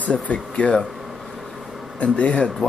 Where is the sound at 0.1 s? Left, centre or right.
Left.